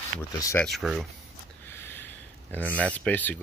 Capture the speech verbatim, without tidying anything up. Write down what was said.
with the set screw. And then that's basically